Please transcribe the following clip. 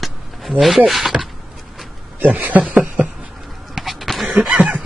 There we go.